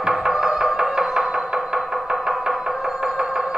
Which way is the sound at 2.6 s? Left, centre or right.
Centre.